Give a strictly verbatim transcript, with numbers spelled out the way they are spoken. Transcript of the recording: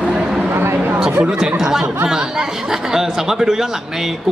ขอบคุณทุกเสียงถาโถมเข้ามา เออสามารถไปดูย้อนหลังใน